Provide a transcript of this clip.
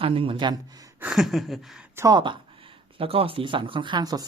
อันนึงเหมือนกัน ชอบอ่ะ แล้วก็สีสันค่อนข้างสด